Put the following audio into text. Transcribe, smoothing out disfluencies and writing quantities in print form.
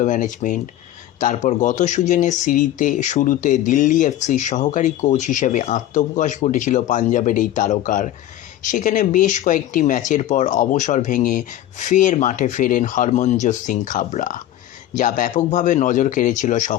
Management. তারপর গত সিজনের শুরুতে দিল্লি এফসির সহকারী কোচ হিসেবে আত্মপ্রকাশ ঘটেছিল পাঞ্জাবের এই তারকার। সেখানে বেশ কয়েকটি ম্যাচের পর অবসর ভেঙে ফের মাঠে ফেরেন হরমনজোত সিং খাবরা, যা ব্যাপকভাবে নজর কেড়েছিল।